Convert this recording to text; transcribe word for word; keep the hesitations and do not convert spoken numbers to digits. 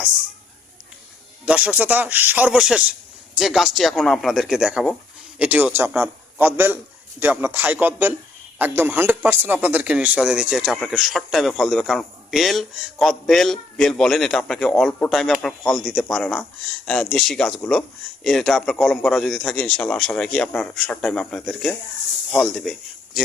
দর্শক শ্রোতা, সর্বশেষ যে গাছটি এখন আপনাদেরকে দেখাবো এটি হচ্ছে আপনার কদবেল। এটি আপনার থাই কদবেল, একদম হান্ড্রেড পার্সেন্ট আপনাদেরকে নিশ্চয়তা দিচ্ছে এটা আপনাকে শর্ট টাইমে ফল দেবে। কারণ বেল, কদবেল, বেল বলেন, এটা আপনাকে অল্প টাইমে আপনার ফল দিতে পারে না। দেশি গাছগুলো, এটা আপনার কলম করা যদি থাকে ইনশাল্লাহ আশা রাখি আপনার শর্ট টাইমে আপনাদেরকে ফল দেবে।